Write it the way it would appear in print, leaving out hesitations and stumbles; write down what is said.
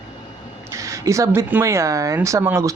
Isubmit mo yan sa mga gusto.